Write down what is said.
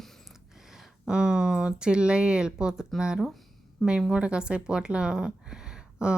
చిల్లయ్యి వెళ్ళిపోతున్నారు. మేము కూడా కాసేపు అట్లా.